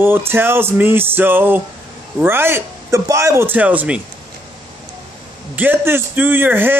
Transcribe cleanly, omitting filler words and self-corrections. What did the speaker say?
Tells me so, right? The Bible tells me. Get this through your head.